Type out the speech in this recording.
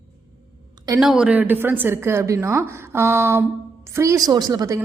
என்ன ஒரு டிஃப்ரென்ஸ் இருக்குது அப்படின்னா, ஃப்ரீ சோர்ஸில் பார்த்தீங்கன்னா.